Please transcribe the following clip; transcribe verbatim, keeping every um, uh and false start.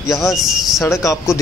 यहाँ सड़क आपको।